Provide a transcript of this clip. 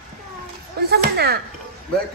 Unsa man na?